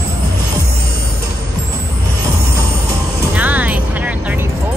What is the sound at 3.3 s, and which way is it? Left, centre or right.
Music, centre.